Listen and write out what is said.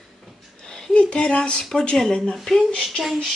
I teraz podzielę na 5 części.